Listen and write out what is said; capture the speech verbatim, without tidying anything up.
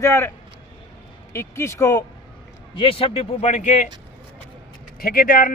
हज़ार इक्कीस को ये सब डिपो बन के ठेकेदार।